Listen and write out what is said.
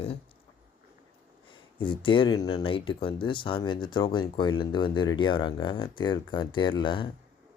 இது தேர். நைட்டுக்கு வந்து சாமி வந்து திரௌபதி கோயிலேருந்து வந்து ரெடி ஆகிறாங்க தேரில்.